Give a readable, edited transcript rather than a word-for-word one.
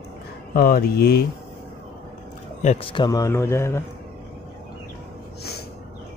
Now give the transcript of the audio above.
और ये x का मान हो जाएगा।